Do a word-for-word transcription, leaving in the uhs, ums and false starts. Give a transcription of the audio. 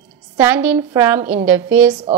Standing firm in the face of.